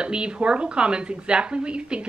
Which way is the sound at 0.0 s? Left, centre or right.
Right.